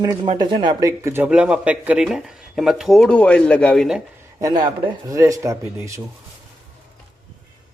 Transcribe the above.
Minute માટે છે ને આપણે એક ઝબલામાં પેક કરીને એમાં થોડું ઓઇલ લગાવીને એને આપણે રેસ્ટ આપી દઈશું.